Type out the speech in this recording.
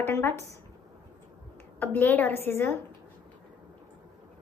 Cotton buds, a blade or a scissor.